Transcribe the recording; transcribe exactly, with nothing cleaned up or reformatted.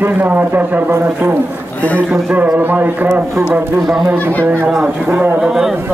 Na acha sharbana chung tini tunse ulama ikram su barji zame ki te ya shukriya.